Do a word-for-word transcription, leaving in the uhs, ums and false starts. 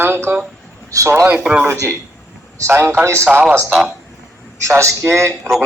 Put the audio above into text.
दिनांक सोळा एप्रिल रोजी सायंकाळी सहा वाजता शासकीय रुग्ण.